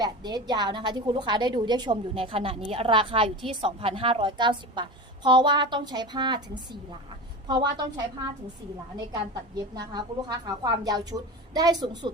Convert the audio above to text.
แบบเดรสยาวนะคะ ที่คุณลูกค้าได้ดูได้ชมอยู่ในขณะนี้ราคาอยู่ที่ 2,590 บาท เพราะว่าต้องใช้ผ้าถึง 4 หลา เพราะว่าต้องใช้ผ้าถึง 4 หลาในการตัดเย็บนะคะ คุณลูกค้าขาความยาวชุดได้สูงสุด